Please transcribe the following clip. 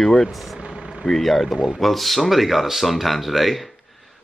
Words. We are the world. Well, somebody got a suntan today.